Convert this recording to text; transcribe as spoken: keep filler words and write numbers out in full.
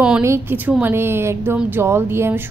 অনেক কিছু মানে একদম জল দিয়ে আমি।